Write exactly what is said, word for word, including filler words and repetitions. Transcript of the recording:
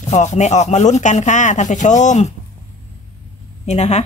ออกไม่ออกมาลุ้นกันค่ะท่านผู้ชม นี่นะคะ